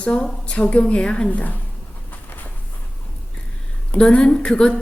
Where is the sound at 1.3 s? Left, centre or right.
Left.